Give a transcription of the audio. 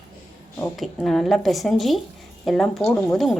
Okay, நான் நல்லா பிசைஞ்சி எல்லாம் போடும்போது உங்களுக்கு.